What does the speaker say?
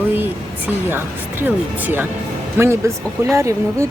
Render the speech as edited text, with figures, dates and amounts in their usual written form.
Стрілиція. Стрілиція. Мені без окулярів не видно.